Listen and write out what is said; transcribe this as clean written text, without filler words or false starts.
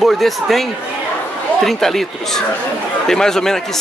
Desse tem 30 litros. Tem mais ou menos aqui.